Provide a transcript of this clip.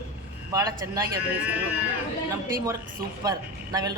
ಭಾಳ ಚೆನ್ನಾಗಿ ಅಭಿನಯಿಸಿದರು. ನಮ್ಮ team work super. ನಾವೆಲ್ಲರೂ.